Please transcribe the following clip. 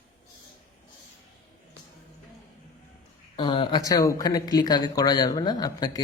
আচ্ছা, ওখানে ক্লিক আগে করা যাবে না, আপনাকে।